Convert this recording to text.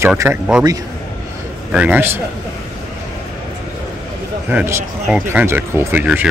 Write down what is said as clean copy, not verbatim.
Star Trek Barbie. Very nice. Yeah, just all kinds of cool figures here.